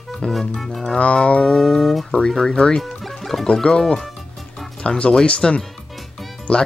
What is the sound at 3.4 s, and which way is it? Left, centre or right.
Speech, left.